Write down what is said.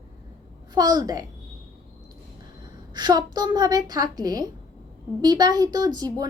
ফল দেয়। সপ্তমভাবে থাকলে বিবাহিত জীবন।